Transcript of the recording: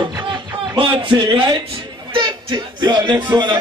Mad thing, right? Yo, next one.